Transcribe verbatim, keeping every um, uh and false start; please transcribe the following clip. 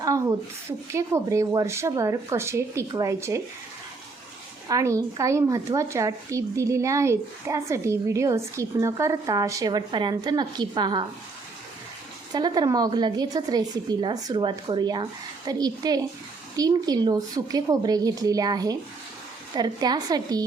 आहोत सुके खोबरे वर्षभर कसे टिकवायचे आणि काही महत्त्वाच्या टीप दिलेल्या आहेत, त्यासाठी व्हिडिओ स्किप न करता शेवटपर्यंत नक्की पहा. चला तर मग लगेचच रेसिपीला सुरुवात करूया. तर इथे तीन किलो सुके खोबरे घेतलेले आहे. तर त्यासाठी.